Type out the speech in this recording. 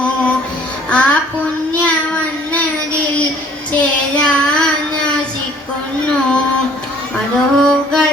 ആ പുണ്യവന്നതിൽ ചേരാനാശിക്കുന്നു. മധുകൾ.